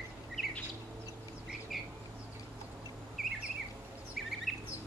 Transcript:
(no speech)